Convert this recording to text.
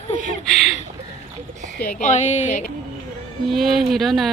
ओए ये हिरन है।